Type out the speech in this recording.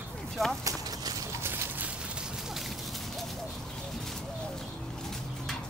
Come here, Jock.